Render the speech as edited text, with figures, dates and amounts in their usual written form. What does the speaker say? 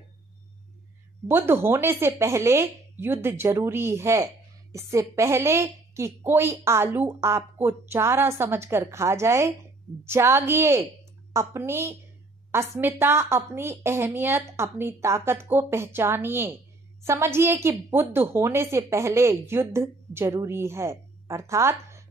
बुद्ध होने से पहले युद्ध जरूरी है। इससे पहले कि कोई आलू आपको चारा समझकर खा जाए, जागिए, अपनी अस्मिता, अपनी अहमियत, अपनी ताकत को पहचानिए। समझिए कि बुद्ध होने से पहले युद्ध जरूरी है, अर्थात।